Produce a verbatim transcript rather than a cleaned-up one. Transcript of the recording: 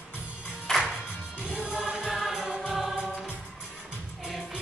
You are not alone. If